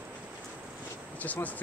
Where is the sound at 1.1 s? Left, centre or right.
Left.